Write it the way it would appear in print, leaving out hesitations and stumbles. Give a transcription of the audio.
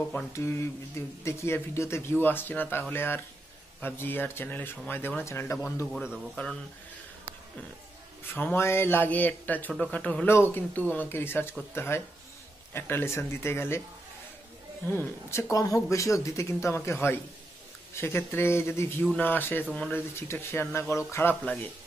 Continue দেখি আর ভিডিওতে view আসছে না, তাহলে আর ভাবছি আর চ্যানেলে সময় দেবো না, চ্যানেলটা বন্ধ করে দেবো। কারণ সময় লাগে, একটা ছোটোখাটো হলেও কিন্তু আমাকে রিসার্চ করতে হয় একটা লেসন দিতে গেলে। সে কম হোক বেশি হোক দিতে কিন্তু আমাকে হয়। সেক্ষেত্রে যদি ভিউ না আসে, তোমরা যদি ঠিকঠাক শেয়ার না করো, খারাপ লাগে।